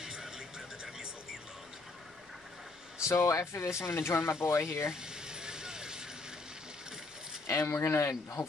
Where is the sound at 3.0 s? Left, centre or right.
Left.